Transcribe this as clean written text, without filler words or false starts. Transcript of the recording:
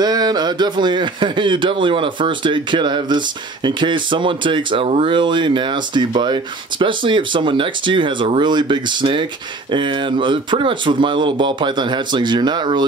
Then you definitely want a first aid kit. I have this in case someone takes a really nasty bite, especially if someone next to you has a really big snake. And pretty much with my little ball python hatchlings, you're not really